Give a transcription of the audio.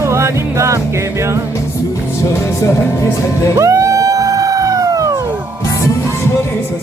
님과 함께면 순천에서 함께 산다. 순천에서.